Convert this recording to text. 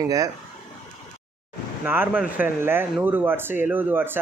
normal ஃபேனில் 100 watts, 70 watts,